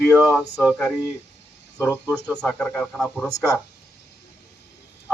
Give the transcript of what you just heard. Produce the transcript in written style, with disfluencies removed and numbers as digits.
सहकारी सर्वोत्कृष्ट साखर कारखाना पुरस्कार.